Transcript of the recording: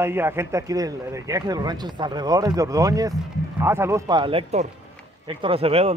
Hay gente aquí del Yeje, de los ranchos alrededores, de Ordóñez. Ah, saludos para el Héctor Acevedo.